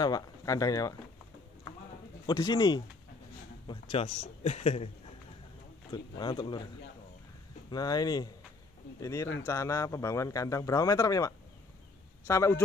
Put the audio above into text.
Pak, kandangnya, Pak. Oh, di sini. Wah, jos. Tuh, mantap, Lur. Nah, ini rencana pembangunan kandang berapa meter ya, Pak? Sampai ujung.